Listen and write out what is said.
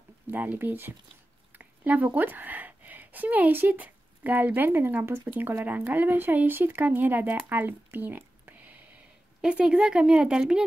Da, lipici. L-am făcut și mi-a ieșit galben, pentru că am pus puțin colorant galben și a ieșit ca mierea de albine. Este exact ca mierea de albine.